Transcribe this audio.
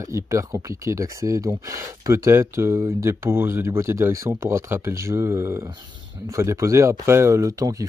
Hyper compliqué d'accès, donc peut-être une dépose du boîtier de direction pour attraper le jeu une fois déposé. Après, le temps qu'il